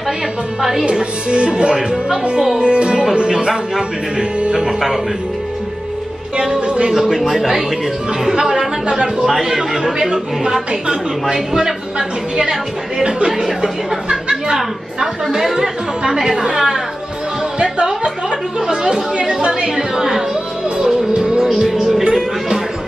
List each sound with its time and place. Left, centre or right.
0.6 s speech: centre
0.8 s music: right
4.5 s speech: right
4.7 s speech: centre
6.6 s speech: right
7.1 s speech: centre
8.8 s a woman's voice: right
9.2 s a woman's voice: centre
13.6 s speech: right
15.3 s speech: centre
19.1 s music: right
19.7 s a woman's voice: centre
21.5 s speech: centre